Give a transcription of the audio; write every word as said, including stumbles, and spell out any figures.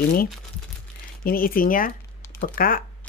Ini, ini isinya peka.